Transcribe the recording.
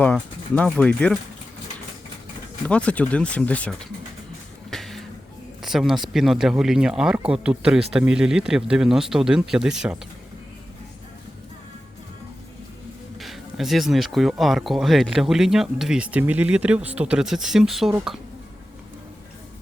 На вибір 21,70. Це в нас піна для гоління Арко, тут 300 мл, 91,50. Зі знижкою Арко гель для гоління 200 мл, 137,40.